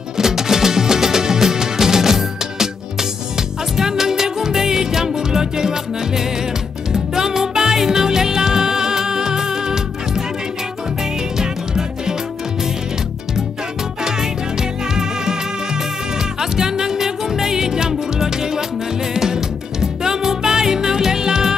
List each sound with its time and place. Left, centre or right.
0.2 s music: centre
11.3 s music: centre
14.0 s music: right
16.3 s music: centre